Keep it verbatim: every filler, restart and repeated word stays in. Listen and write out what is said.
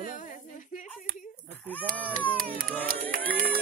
Happy birthday.